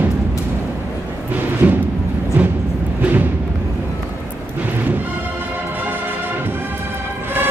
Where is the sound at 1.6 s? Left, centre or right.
Right.